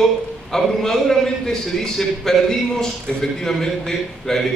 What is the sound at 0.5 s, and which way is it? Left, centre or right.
A man's voice, centre.